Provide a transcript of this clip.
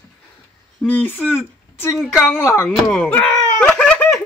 你是金刚狼哦！